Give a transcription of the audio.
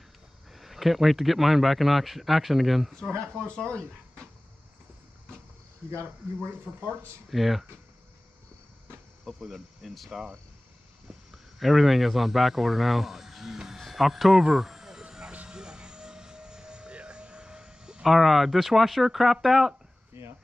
Can't wait to get mine back in action again. So how close are you? You waiting for parts? Yeah. Hopefully they're in stock. Everything is on back order now. Oh, jeez. October. Yeah. Our dishwasher crapped out. Yeah.